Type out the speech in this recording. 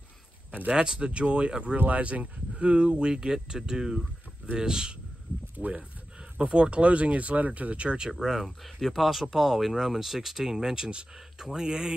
And that's the joy of realizing who we get to do this with. Before closing his letter to the church at Rome, the Apostle Paul in Romans 16 mentions 28